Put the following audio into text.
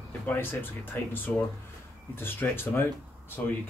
Your biceps will get tight and sore. You need to stretch them out. So you